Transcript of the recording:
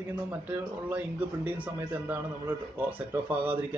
മറ്റുള്ള ink print ചെയ്യുന്ന സമയത്ത് എന്താണ് നമ്മൾ സെറ്റ് ഓഫ് ആകാതിരിക്കാൻ.